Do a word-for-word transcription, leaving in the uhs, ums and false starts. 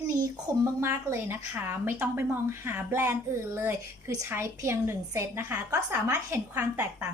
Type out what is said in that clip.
นี้คุ้มมากๆเลยนะคะ ไม่ต้องไปมองหาแบรนด์อื่นเลย คือใช้เพียงหนึ่งเซตนะคะ ก็สามารถเห็นความแตกต่าง